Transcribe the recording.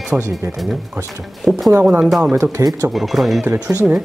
없어지게 되는 것이죠. 오픈하고 난 다음에도 계획적으로 그런 일들을 추진을